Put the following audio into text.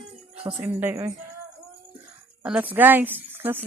Sus Inday oy. Alas guys. Let's.